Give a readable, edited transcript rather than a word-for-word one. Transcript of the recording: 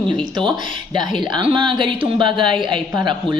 Ito dahil ang mga ganitong bagay ay para po